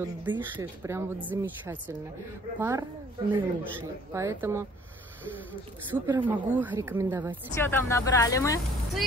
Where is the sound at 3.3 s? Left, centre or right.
Centre.